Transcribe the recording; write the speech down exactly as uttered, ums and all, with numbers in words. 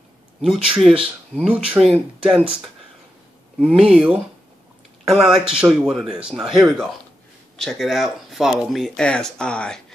Nutritious, nutrient-dense meal, and I like to show you what it is. Now here we go. Check it out. Follow me as I